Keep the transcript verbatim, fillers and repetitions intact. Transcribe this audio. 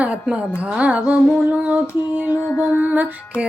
ఆత్మభావములో కీలుబొమ్మ.